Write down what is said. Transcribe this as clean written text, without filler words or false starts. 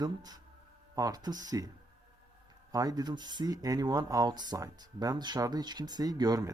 Didn't artı see. I didn't see anyone outside. Ben dışarıda hiç kimseyi görmedim.